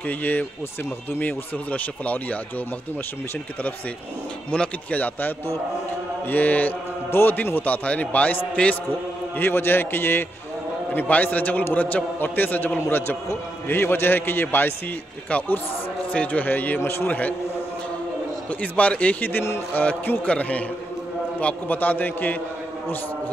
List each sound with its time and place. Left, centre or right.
0.0 s a man's voice: left
4.5 s speech: centre
4.9 s a man's voice: left
9.4 s a man's voice: left
16.1 s a man's voice: left
18.5 s a man's voice: left